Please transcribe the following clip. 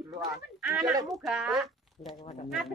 Anakmu gak.